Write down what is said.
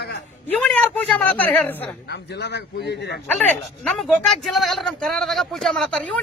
ಇವನ್ ಯಾರು ಪೂಜೆ ಮಾಡತ್ತಾರ ಹೇಳ್ರಿ ಸರ್? ಅಲ್ರಿ, ನಮ್ಮ ಗೋಕಾಕ್ ಜಿಲ್ಲಾದಾಗ ಅಲ್ರಿ, ನಮ್ಮ ಕರ್ನಾಟಕದಾಗ ಪೂಜೆ ಮಾಡತ್ತಾರ. ಇವನ್.